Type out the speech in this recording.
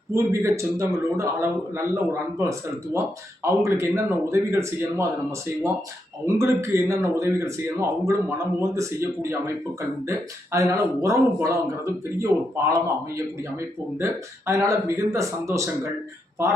பூர்வீக சொந்தங்களோடு அளவு நல்ல ஒரு அன்பை செலுத்துவோம். அவங்களுக்கு என்னென்ன உதவிகள் செய்யணுமோ அதை நம்ம செய்வோம். அவங்களுக்கு என்னென்ன உதவிகள் செய்யணுமோ அவங்களும் மனம் உவந்து செய்யக்கூடிய அமைப்புகள் உண்டு. அதனால உறவு பலங்கிறது பெரிய ஒரு பாலமாக அமையக்கூடிய அமைப்பு உண்டு. அதனால மிகுந்த சந்தோஷங்கள்.